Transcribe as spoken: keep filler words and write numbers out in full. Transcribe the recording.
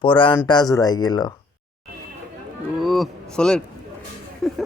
পরানটা জুড়াই গেল। ও চলে।